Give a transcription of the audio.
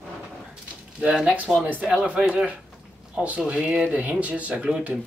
The next one is the elevator. Also here the hinges are glued in